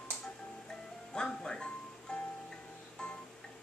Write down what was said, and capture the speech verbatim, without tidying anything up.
One player.